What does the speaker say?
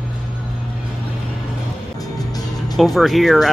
Over here